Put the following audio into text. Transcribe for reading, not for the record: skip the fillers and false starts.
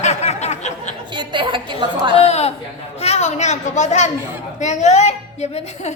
ขี้แตกกินมาก่อน เออห้าของน้ำกับบ่ท่านแม่งเอ้ยอย่าเป็น